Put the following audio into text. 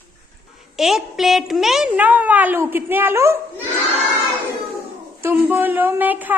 एक प्लेट में 9 आलू। कितने आलू? तुम बोलो मैं खा।